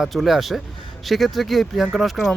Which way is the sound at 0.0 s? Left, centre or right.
Centre.